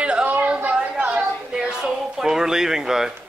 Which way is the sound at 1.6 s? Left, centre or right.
Centre.